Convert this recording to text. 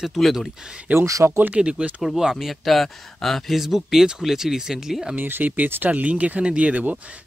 তুলে ধরি। এবং সকলকে রিকোয়েস্ট করব, আমি একটা ফেসবুক পেজ খুলেছি রিসেন্টলি, আমি সেই পেজটার লিঙ্ক এখানে দিয়ে দেবো।